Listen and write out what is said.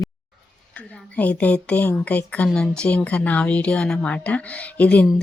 ఇదైతే ఇంకా ఇక్కడ నుంచి ఇంకా నా వీడియో అన్నమాట ఇది.